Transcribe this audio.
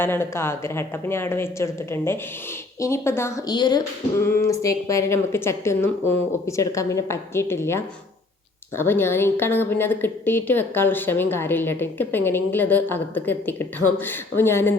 എനിക്ക് ആഗ്രഹം കേട്ടോ. അപ്പോൾ ഞാൻ അവിടെ വെച്ച് കൊടുത്തിട്ടുണ്ട്. ഇനിയിപ്പോൾ ദാ ഈ ഒരു സ്നേക്ക് പ്ലാന്റ് നമുക്ക് ചട്ടിയൊന്നും ഒപ്പിച്ചെടുക്കാൻ പിന്നെ പറ്റിയിട്ടില്ല. അപ്പോൾ എനിക്കാണെങ്കിൽ പിന്നെ അത് കിട്ടിയിട്ട് വെക്കാനുള്ള ക്ഷമയും കാര്യമില്ല കേട്ടോ. എനിക്കിപ്പോൾ എങ്ങനെയെങ്കിലും അത് അകത്തേക്ക് എത്തിക്കിട്ടണം. അപ്പോൾ ഞാൻ.